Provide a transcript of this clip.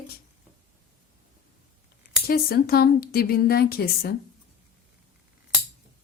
Kesin, tam dibinden kesin.